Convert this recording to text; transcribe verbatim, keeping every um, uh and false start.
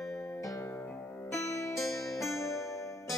(no speech)